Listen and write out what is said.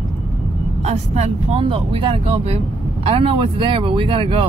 Hasta el fondo. We gotta go, babe. I don't know what's there, but we gotta go.